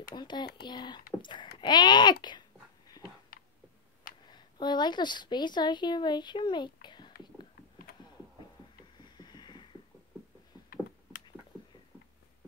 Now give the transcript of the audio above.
Want that? Yeah. Heck! Well, I like the space out here, but I should make.